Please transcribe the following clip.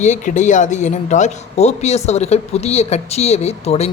கிடையாது. ஏனென்றால் ஓபிஎஸ் அவர்கள் புதிய கட்சியவே தொடங்கி.